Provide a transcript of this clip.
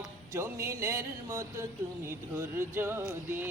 জমিনের মতো তুমি ধৈর্য দিয়ে।